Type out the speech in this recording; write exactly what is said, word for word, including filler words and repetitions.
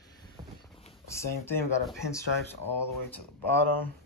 Same thing, we got our pinstripes all the way to the bottom.